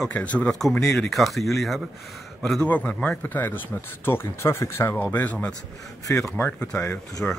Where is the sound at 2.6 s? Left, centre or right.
Centre.